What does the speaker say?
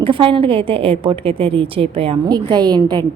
ఇంకా ఫైనల్గా అయితే ఎయిర్పోర్ట్కి అయితే రీచ్ అయిపోయాము. ఇంకా ఏంటంటే